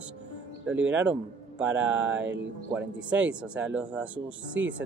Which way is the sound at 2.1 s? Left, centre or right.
Right.